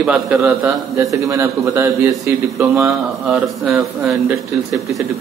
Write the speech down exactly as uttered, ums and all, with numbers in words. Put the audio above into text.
बात कर रहा था, जैसे कि मैंने आपको बताया B S C diploma और इंडस्ट्रियल सेफ्टी से।